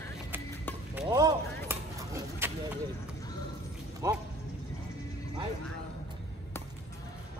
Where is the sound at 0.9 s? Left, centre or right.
Centre.